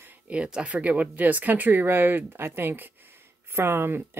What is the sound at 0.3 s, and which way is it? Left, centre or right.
Speech, centre.